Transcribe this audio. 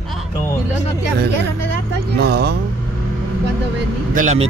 Todos. Y luego no te abrieron, ¿verdad, Toño? No. Cuando veniste. De la mitad.